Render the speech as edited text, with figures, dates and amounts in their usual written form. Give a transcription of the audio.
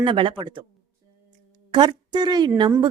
பலப்படுத்தும். கர்த்தரை.